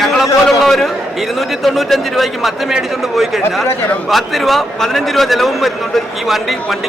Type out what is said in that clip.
ഞങ്ങളെ പോലുള്ളവർ 295 രൂപയ്ക്ക് മത്തി മേടിച്ചുകൊണ്ട് പോയി കഴിഞ്ഞാൽ 10 രൂപ 15 രൂപ ചെലവും വരുന്നുണ്ട്. ഈ വണ്ടി.